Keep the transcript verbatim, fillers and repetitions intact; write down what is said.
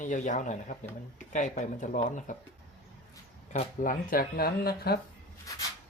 ยาวๆหน่อยนะครับ เดี๋ยวมันใกล้ไปมันจะร้อนนะครับ ครับหลังจากนั้นนะครับ